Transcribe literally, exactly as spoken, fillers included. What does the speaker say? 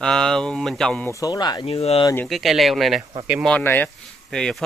À, mình trồng một số loại như những cái cây leo này nè hoặc cây mon này á, thì.